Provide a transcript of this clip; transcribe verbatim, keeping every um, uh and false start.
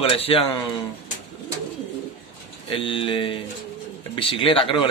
Que le decían el, el bicicleta, creo.